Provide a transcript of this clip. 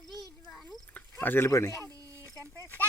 ఫాస్ట్గా వెళ్ళిపోండి.